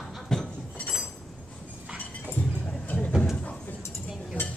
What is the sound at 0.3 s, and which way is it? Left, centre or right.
Cutlery, centre.